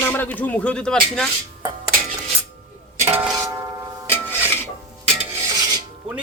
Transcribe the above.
আমরা কিছু মুখেও দিতে পারছি না।